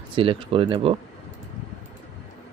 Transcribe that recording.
Select করে নেব।